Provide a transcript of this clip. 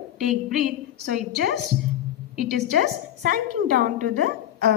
take breath, so it is just sinking down to the earth.